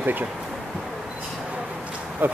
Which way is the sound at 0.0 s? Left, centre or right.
Right.